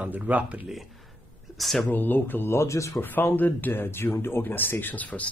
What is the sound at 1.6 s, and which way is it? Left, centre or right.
Speech, centre.